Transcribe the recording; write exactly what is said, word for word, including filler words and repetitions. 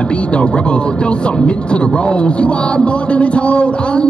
Be the rebel, don't submit to the roles. You are more than a told.